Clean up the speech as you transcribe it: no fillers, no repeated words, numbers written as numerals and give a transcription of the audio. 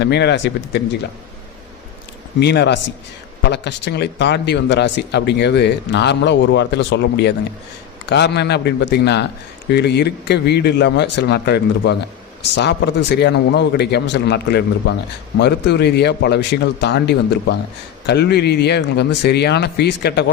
இந்த மீனராசியை பற்றி தெரிஞ்சுக்கலாம். மீனராசி பல கஷ்டங்களை தாண்டி வந்த ராசி அப்படிங்கிறது நார்மலாக ஒரு வாரத்தில் சொல்ல முடியாதுங்க. காரணம் என்ன அப்படின்னு பார்த்தீங்கன்னா, இவங்களுக்கு இருக்க வீடு இல்லாமல் சில நாட்கள் இருந்திருப்பாங்க. சாப்பிட்றதுக்கு சரியான உணவு கிடைக்காம சில நாட்கள் இருந்திருப்பாங்க. மருத்துவ ரீதியாக பல விஷயங்கள் தாண்டி வந்திருப்பாங்க. கல்வி ரீதியாக இவங்களுக்கு வந்து சரியான ஃபீஸ் கட்ட கூட.